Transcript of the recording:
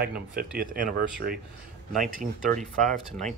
Magnum 50th anniversary, 1935 to